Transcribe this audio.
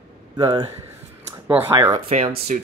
The more higher up fans suits.